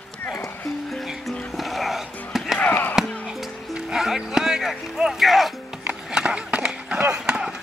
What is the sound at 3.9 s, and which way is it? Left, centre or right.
Music, centre.